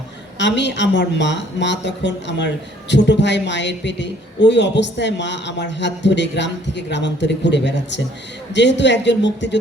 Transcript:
আমি আমার মা তখন আমার ছোট ভাই মায়ের পেটে, ওই অবস্থায় মা আমার হাত ধরে গ্রাম থেকে গ্রামান্তরে ঘুরে বেড়াচ্ছেন। যেহেতু একজন মুক্তিযোদ্ধা।